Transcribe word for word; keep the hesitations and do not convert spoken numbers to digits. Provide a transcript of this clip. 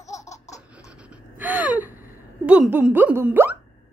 Boom, boom, boom, boom, boom.